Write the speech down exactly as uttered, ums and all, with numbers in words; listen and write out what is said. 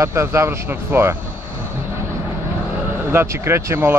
Završnog sloja. Znači, krećemo.